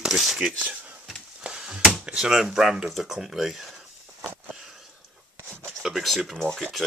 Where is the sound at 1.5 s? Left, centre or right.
Centre.